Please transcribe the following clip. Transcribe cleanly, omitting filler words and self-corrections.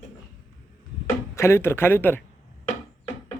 खाली उतर, खाली उतर.